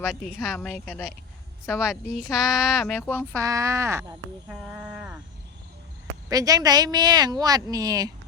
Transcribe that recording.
วัสดีค่ะไม่ก็ได้ สวัสดีค่ะ แม่ควงฟ้า สวัสดีค่ะ เป็นจังไดแม่งวดนี่?